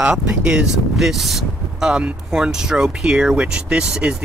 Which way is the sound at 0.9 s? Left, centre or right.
Centre.